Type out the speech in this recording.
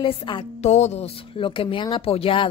A todos los que me han apoyado.